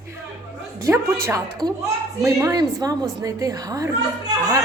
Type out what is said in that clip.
Для початку ми маємо з вами знайти гарну, гарну.